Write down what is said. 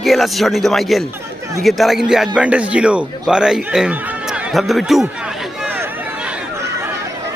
Michael আসছে shot নিতে, Michael দিকে তারা কিন্তু অ্যাডভান্টেজ ছিল বারাই ধপধপি 2।